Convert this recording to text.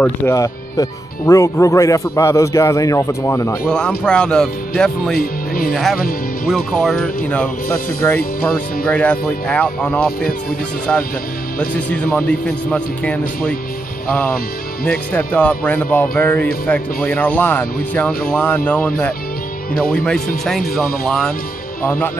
Real, real great effort by those guys and your offensive line tonight. Well, I'm proud of definitely, I mean, having Will Carter, you know, such a great person, great athlete out on offense. We just decided to let's just use him on defense as much as we can this week. Nick stepped up, ran the ball very effectively in our line. We challenged the line knowing that, you know, we made some changes on the line. Not